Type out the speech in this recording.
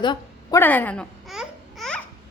ಅದು ಕೊಡಲ್ಲ ನಾನು.